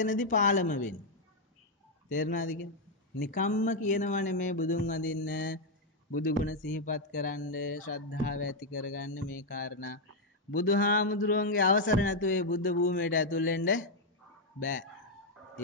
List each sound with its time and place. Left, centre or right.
0.0 s speech: left
2.0 s speech: left
8.1 s speech: left
9.5 s speech: left